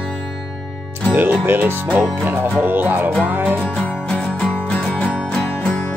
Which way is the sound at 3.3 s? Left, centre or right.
Right.